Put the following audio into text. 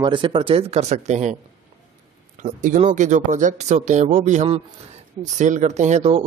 हमारे से परचेज कर सकते हैं। इग्नू के जो प्रोजेक्ट्स होते हैं वो भी हम सेल करते हैं, तो।